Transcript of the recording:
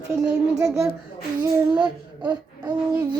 Filemi takıp üzümü.